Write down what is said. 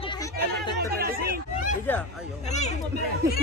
Te perdiste. Y ya, ay, yo.